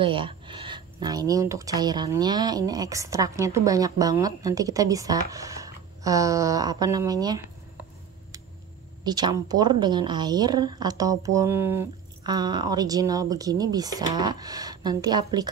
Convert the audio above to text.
Ya. Nah, ini untuk cairannya, ini ekstraknya tuh banyak banget. Nanti kita bisa dicampur dengan air ataupun original begini bisa. Nanti.